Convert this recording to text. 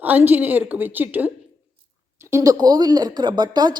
ஆஞ்சநேயருக்கு வச்சுட்டு இந்த கோவிலில் இருக்கிற.